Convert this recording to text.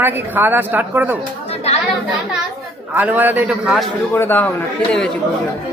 আমরা কি খাওয়া দাওয়া স্টার্ট করে দেবো? আলু ভাজা দিয়ে একটু খাওয়া শুরু করে দেওয়া হবে না, খিদে পেয়েছে খুব জোরে।